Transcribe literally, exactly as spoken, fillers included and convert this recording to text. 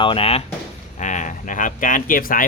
นะอ่านะครับ การเก็บสาย